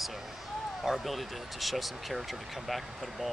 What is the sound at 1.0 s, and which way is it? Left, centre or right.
Speech, centre.